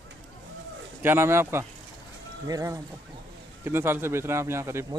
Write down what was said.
क्या नाम है आपका? मेरा नाम पप्पू। कितने साल से बेच रहे हैं आप यहाँ करीब?